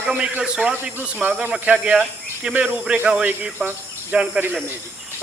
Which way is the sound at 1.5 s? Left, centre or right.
Centre.